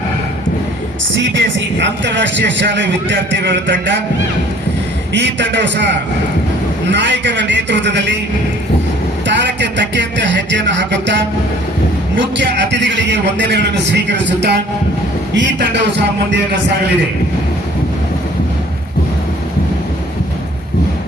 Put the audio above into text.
CBSE ಅಂತಾರಾಷ್ಟ್ರೀಯ ಶಾಲೆ ವಿದ್ಯಾರ್ಥಿಗಳ ತಂಡ. ಈ ತಂಡವು ಸಹ ನಾಯಕನ ನೇತೃತ್ವದಲ್ಲಿ ತಾಳಕ್ಕೆ ತಕ್ಕಂತೆ ಹೆಜ್ಜೆಯನ್ನು ಹಾಕುತ್ತಾ, ಮುಖ್ಯ ಅತಿಥಿಗಳಿಗೆ ವಂದನೆಗಳನ್ನು ಸ್ವೀಕರಿಸುತ್ತಾ ಈ ತಂಡವು ಸಹ ಮುಂದೆ ಸಾಗಲಿದೆ.